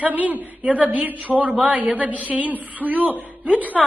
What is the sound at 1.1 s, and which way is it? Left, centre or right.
Speech, right.